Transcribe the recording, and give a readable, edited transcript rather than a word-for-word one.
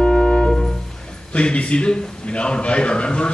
Please be seated. We now invite our members.